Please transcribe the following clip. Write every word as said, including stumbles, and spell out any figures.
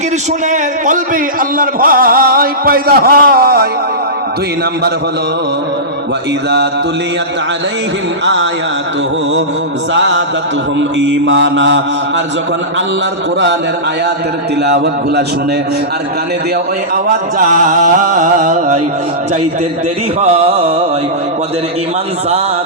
শুনে কলবে আল্লাহর ভয় পয়দা হয়। দুই নাম্বার হলো ওয়াইযা তুলিয়াত আলাইহিম আয়াতুহু যাদাতুহুম ঈমানা। আর যখন আল্লাহর কোরআনের আয়াতের তিলাওয়াতগুলা শুনে আর কানে দিয়া ওই আওয়াজ যায়, যাইতে দেরি হয়, ওদের ঈমান।